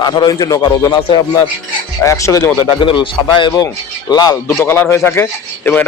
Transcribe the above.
18 ইঞ্চি নৌকার ওজন আছে আপনার 100 কেজি মতো। এটা কিন্তু সাদা এবং লাল দুটো কালার হয়ে থাকে এবং এটা।